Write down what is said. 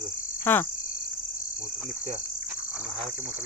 Motor निघत्या आणि हा असं मोटर.